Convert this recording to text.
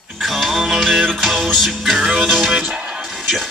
Come a little closer, girl, the way.